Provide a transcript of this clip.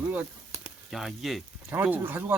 야, 이게 장아찌를 가져가.